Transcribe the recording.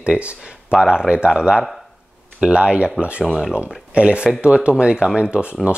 Para retardar la eyaculación en el hombre. El efecto de estos medicamentos no